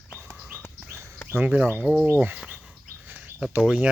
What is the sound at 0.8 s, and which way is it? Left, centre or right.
Bird, right.